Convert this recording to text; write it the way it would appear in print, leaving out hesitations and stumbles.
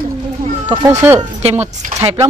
Tôi cố sự chỉ một chạy.